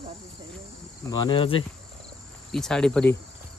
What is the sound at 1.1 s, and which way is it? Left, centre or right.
Speech, centre.